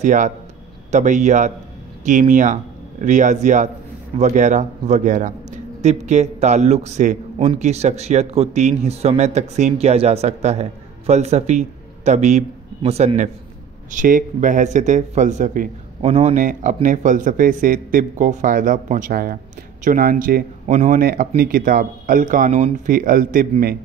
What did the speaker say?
नफ़्सियात, तबीयात, कीमिया, रियाज़ियात वग़ैरह वग़ैरह। तिब के ताल्लुक़ से उनकी शख्सियत को तीन हिस्सों में तक़सीम किया जा सकता है: फ़लसफ़ी, तबीब, मुसन्निफ़। शेख बहैसियत फ़लसफ़ी, उन्होंने अपने फ़लसफ़े से तिब को फ़ायदा पहुँचाया। चुनांचे उन्होंने अपनी किताब अल-कानून फ़ी अल-तिब में।